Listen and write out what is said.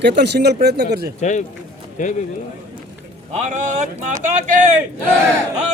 Ketan, single પ્રયત્ન કરજે. જય જય ભાઈ, બોલો. ભારત માતા કે.